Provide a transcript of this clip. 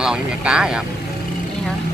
Ngon giống như cá vậy. Vậy hả?